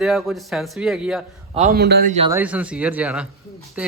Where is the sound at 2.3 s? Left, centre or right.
Centre.